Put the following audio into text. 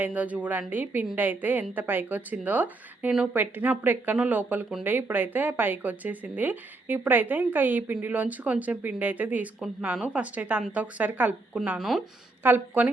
అయిందో చూడండి. పిండి అయితే ఎంత పైకి వచ్చిందో. నేను పెట్టినప్పుడు ఎక్కడో లోపలికి ఉండే, ఇప్పుడైతే పైకి వచ్చేసింది. ఇప్పుడైతే ఇంకా ఈ పిండిలోంచి కొంచెం పిండి అయితే తీసుకుంటున్నాను. ఫస్ట్ అయితే అంతా ఒకసారి కలుపుకున్నాను. కలుపుకొని.